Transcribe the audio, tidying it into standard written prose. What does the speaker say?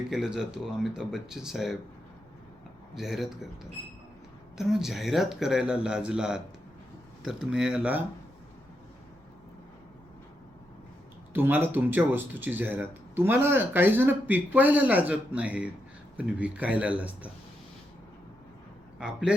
केला जातो, अमिताभ बच्चन साहेब जाहिरात करतात. तर मग जाहिरात करायला लाजलात तर तुम्हाला तुमच्या वस्तूची जाहिरात, तुम्हाला काही जण पिकवायला लाजत नाहीत पण विकायला लाजतात. आपल्या.